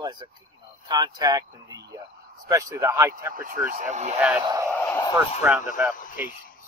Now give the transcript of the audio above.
As a contact and the especially the high temperatures that we had the first round of applications.